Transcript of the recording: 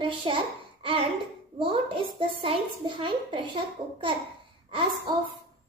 Pressure and what is the science behind pressure cooker? As of